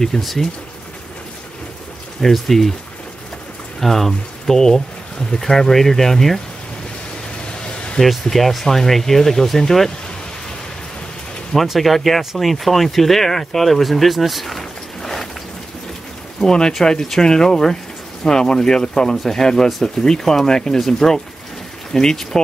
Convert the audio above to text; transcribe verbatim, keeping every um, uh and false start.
You can see there's the um, bowl of the carburetor down here. There's the gas line right here that goes into it. Once I got gasoline flowing through there, I thought I was in business. But when I tried to turn it over, well, one of the other problems I had was that the recoil mechanism broke, and each pole